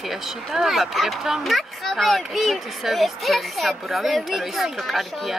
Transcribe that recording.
და ვაპირებთ, რომ გავაკეთოთ ისევ ის ძველი საბურავი, იმიტომ რომ ის უფრო კარგია.